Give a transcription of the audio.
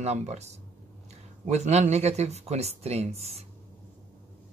Numbers with non-negative constraints.